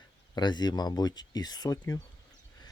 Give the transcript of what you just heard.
Разів, мабуть, із сотню.